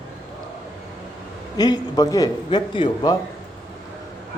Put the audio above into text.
ಈ ಬಗ್ಗೆ ವ್ಯಕ್ತಿಯೊಬ್ಬ.